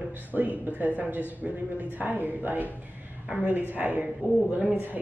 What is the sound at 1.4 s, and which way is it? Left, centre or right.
Speech, centre.